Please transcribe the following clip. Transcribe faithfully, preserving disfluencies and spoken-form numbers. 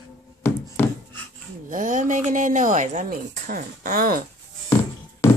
You love making that noise. I mean, come on.